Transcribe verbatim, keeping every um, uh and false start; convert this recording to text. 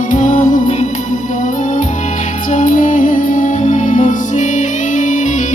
너무도 다정한 모습.